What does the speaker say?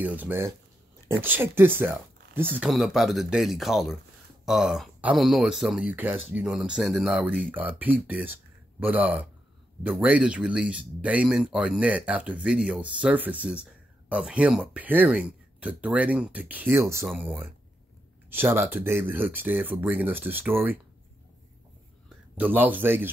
Man. And check this out. This is coming up out of the Daily Caller. I don't know if some of you cats, you know what I'm saying, didn't already peep this, but the Raiders released Damon Arnette after video surfaces of him appearing to threatening to kill someone. Shout out to David Hookstead for bringing us this story. The Las Vegas